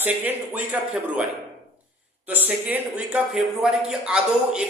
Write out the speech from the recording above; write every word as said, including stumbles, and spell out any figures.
Second week of February. তো second week of February কি আদৌ?